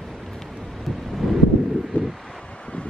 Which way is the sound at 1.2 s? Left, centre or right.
Centre.